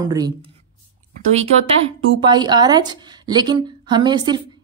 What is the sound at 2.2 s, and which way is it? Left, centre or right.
A woman's voice, centre.